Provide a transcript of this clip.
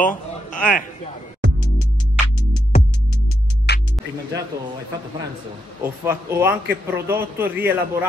Hai mangiato, hai fatto pranzo? Ho anche prodotto, rielaborato.